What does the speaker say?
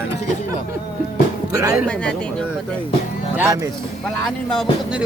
Sige, sige, ma'am. Tikman natin yung puti. Matamis. Palaanin, mabutot na.